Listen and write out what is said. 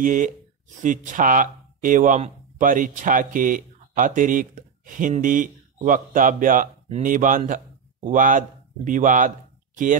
शिक्षा एवं परीक्षा के अतिरिक्त हिंदी वक्तव्य, निबंध, वाद विवाद, केस।